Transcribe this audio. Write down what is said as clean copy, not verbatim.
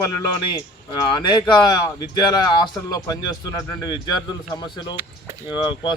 పల్లిలోని అనేక విద్యాలయ హాస్టల్లో పనిచేస్తున్నటువంటి విద్యార్థుల సమస్యలు కోసం.